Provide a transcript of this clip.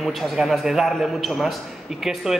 Muchas ganas de darle mucho más y que esto